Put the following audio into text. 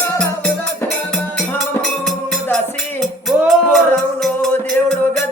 దాసి ఓ రాములో దేవుడు.